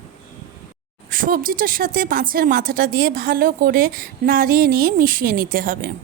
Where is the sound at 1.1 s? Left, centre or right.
Right.